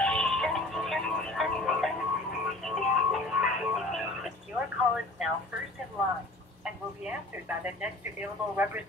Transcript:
Your call is now first in line and will be answered by the next available representative.